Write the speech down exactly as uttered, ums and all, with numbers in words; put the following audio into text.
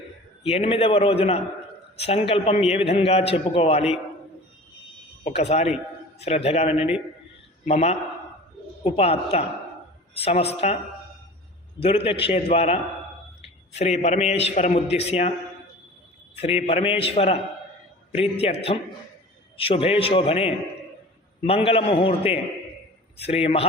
ఎనిమిదవ రోజున సంకల్పం ఏ విధంగా చెప్పుకోవాలి, ఒక్కసారి శ్రద్ధగా వినండి. మమ ఉపాత్త సమస్త దురితక్షయ ద్వారా శ్రీ పరమేశ్వరముద్దిశ్య శ్రీ పరమేశ్వర ప్రీత్యర్థం శుభే శోభనే మంగళముహూర్తే శ్రీ మహా.